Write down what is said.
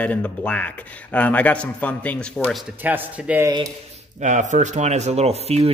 And the black. I got some fun things for us to test today. First one is a little fusion.